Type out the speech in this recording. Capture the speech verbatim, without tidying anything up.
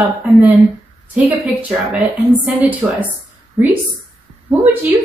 And then take a picture of it and send it to us. Reese, what would you